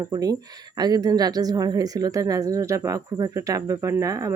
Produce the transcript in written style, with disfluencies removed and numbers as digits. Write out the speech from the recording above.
করি। আগের দিন রাতে ঝড় হয়েছিল, তাই নাজনা ডাঁটা পাওয়া খুব একটা টাফ ব্যাপার না।